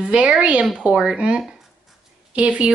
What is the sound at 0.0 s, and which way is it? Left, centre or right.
Speech, centre.